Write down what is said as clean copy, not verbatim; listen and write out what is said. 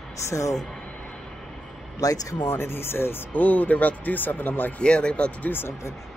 So lights come on and he says, oh, they're about to do something. I'm like, yeah, they're about to do something.